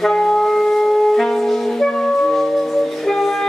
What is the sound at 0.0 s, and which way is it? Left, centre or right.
Music, centre.